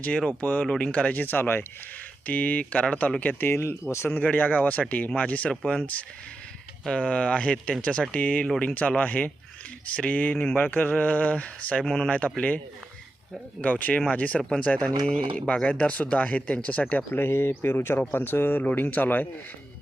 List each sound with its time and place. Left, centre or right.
0.3 s speech: left
0.7 s speech: left
1.2 s speech: left
2.2 s speech: left
3.4 s speech: left
4.1 s speech: left
6.9 s speech: left
10.3 s speech: centre
10.6 s speech: left
13.6 s speech: left
17.1 s speech: left
18.6 s speech: left